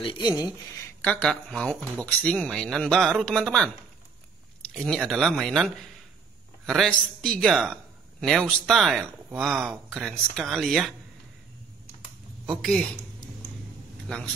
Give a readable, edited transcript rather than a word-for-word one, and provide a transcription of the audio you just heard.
Kali ini kakak mau unboxing mainan baru teman-teman. Ini adalah mainan Race 3 New Style. Wow, keren sekali ya. Oke, langsung.